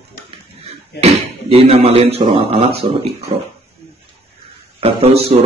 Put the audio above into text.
Jadi nama lain surah Al-Alaq surah Iqra atau surah.